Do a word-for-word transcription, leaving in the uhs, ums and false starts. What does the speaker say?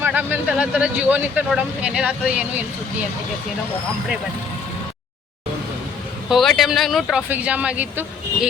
Madam ಅಂತೆಲ್ಲ ಥರ ಜಿಯೋ ನಿಂತ ನೋಡಮ್ ಏನೇನಾಗ್ತದೆ, ಏನು ಏನು ಸುದ್ದಿ ಅಂತ ಕೇಸಿನ ಹೋಗಂಬ್ರೆ ಬನ್ನಿ. ಹೋಗೋ ಟೈಮ್ನಾಗೂ ಟ್ರಾಫಿಕ್ ಜಾಮ್ ಆಗಿತ್ತು. ಈಗ.